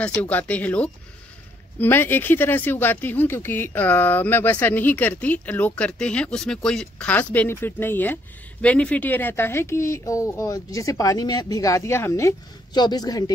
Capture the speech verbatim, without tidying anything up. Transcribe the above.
से उगाते हैं लोग। मैं एक ही तरह से उगाती हूँ क्योंकि आ, मैं वैसा नहीं करती, लोग करते हैं, उसमें कोई खास बेनिफिट नहीं है। बेनिफिट ये रहता है कि ओ, ओ, जैसे पानी में भिगा दिया हमने चौबीस घंटे।